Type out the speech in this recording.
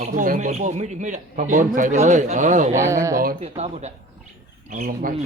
เอาขึ้นไปข้างบน ข้างบนใส่ไปเลย เออ วางไว้ก่อน เอาลงไป